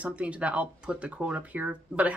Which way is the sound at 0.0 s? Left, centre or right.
Right.